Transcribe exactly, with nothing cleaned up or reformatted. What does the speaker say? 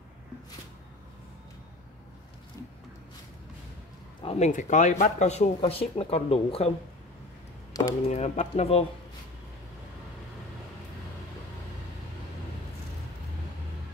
Đó, mình phải coi bắt cao su, cao xích nó còn đủ không, rồi mình bắt nó vô.